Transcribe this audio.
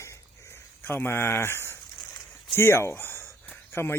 เข้ามา เที่ยว เข้ามา